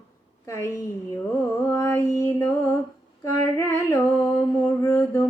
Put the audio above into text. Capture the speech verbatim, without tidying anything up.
கையோ அயிலோ கழலோ முழுதும்.